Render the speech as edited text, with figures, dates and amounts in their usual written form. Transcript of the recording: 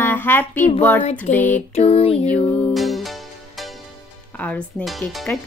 Happy birthday to you. और उसने cake cut.